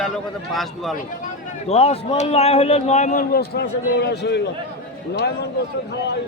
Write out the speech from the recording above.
10 মন নয় হলে 9 মন গোস্ত আছে দৌড়া শরীর, 9 মন গোস্ত খাওয়া।